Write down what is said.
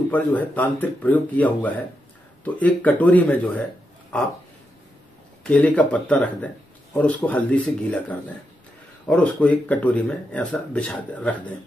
ऊपर जो है तांत्रिक प्रयोग किया हुआ है तो एक कटोरी में जो है आप केले का पत्ता रख दें और उसको हल्दी से गीला कर दें और उसको एक कटोरी में ऐसा बिछा दें, रख दें।